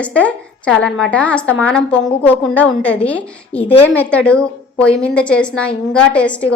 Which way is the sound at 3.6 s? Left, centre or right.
Left.